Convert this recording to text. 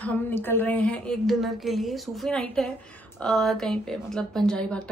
हम निकल रहे हैं एक डिनर के लिए, सूफी नाइट है कहीं पे, मतलब पंजाबी बाग।